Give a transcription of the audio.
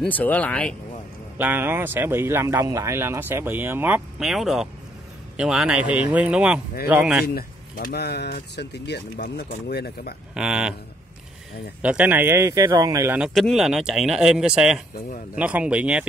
Sửa lại là nó sẽ bị làm đông lại, là nó sẽ bị móp méo đồ. Nhưng mà ở này thì nguyên đúng không? Ron này. Bấm sân tính điện bấm nó còn nguyên này các bạn. À. Rồi cái này cái ron này là nó kính, là nó chạy nó êm cái xe. Đúng rồi, nó không bị nghe.